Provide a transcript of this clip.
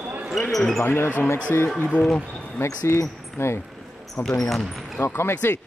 In die Bande zu Maxi, Ibo, Maxi, nee, kommt er nicht an. So, komm Maxi!